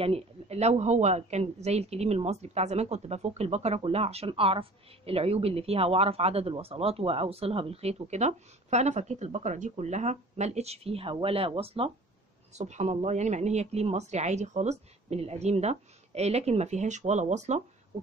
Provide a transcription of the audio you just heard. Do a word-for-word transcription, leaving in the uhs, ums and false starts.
يعني لو هو كان زي الكليم المصري بتاع زمان كنت بفك البكرة كلها عشان اعرف العيوب اللي فيها واعرف عدد الوصلات واوصلها بالخيط وكده. فأنا فكيت البكرة دي كلها ما لقيتش فيها ولا وصله، سبحان الله، يعني مع ان هي كليم مصري عادي خالص من القديم ده، لكن ما فيهاش ولا وصله.